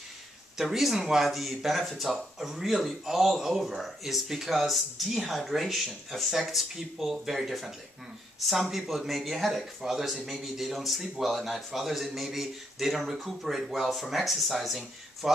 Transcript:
The reason why the benefits are really all over is because dehydration affects people very differently. Some people it may be a headache. For others it may be they don't sleep well at night. For others it may be they don't recuperate well from exercising. For